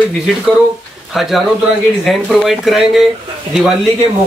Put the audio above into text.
Visit करो, हजारों तरह के डिजाइन प्रोवाइड कराएंगे। दिवाली के।